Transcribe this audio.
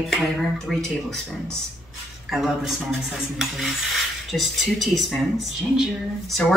Flavor, 3 tablespoons. I love the smell of sesame seeds. Just 2 teaspoons. Ginger. So we're